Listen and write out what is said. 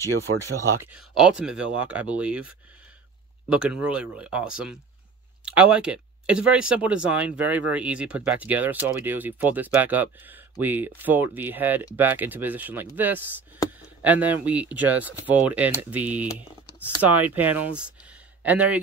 Geoforge Viloch. Ultimate Viloch, I believe. Looking really, really awesome. I like it. It's a very simple design. Very, very easy to put back together. So all we do is we fold this back up. We fold the head back into position like this. And then we just fold in the side panels. And there you